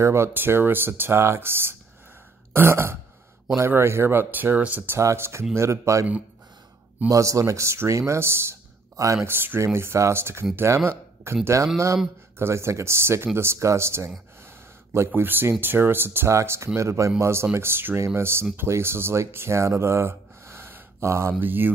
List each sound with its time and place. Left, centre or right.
0.0 s speech: right
4.9 s speech: right
7.1 s speech: right
9.2 s speech: right
21.4 s speech: right